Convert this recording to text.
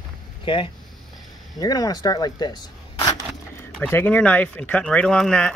Okay? And you're going to want to start like this. By taking your knife and cutting right along that.